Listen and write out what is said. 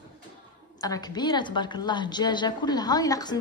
راه كبيرة تبارك الله، الدجاجة كلها الا.